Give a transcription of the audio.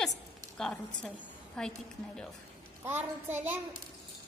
Ես կառուցել փայտիկներով։ Կառուցել եմ։